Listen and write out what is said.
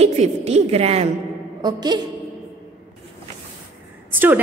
850 gram. Okay. Students.